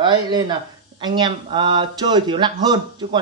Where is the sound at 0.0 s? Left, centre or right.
Centre.